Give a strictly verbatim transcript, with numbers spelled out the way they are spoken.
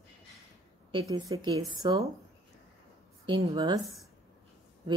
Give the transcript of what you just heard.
It is a case of inverse.